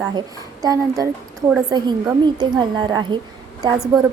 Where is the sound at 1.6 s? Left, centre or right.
Centre.